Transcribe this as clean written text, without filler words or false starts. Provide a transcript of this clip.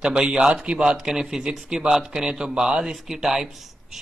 तबीयात की बात करें, फिज़िक्स की बात करें, तो बाज़ इसकी टाइप्स।